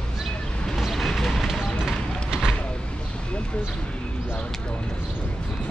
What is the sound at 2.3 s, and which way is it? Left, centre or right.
Vehicle, right.